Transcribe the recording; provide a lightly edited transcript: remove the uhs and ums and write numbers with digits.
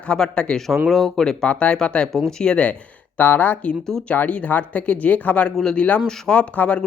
খাবারটাকে সংগ্রহ করে পাতায় পাতায় পৌঁছিয়ে দেয়, তারা কিন্তু চারিধার থেকে যে খাবারগুলো দিলাম সব খাবারগুলো।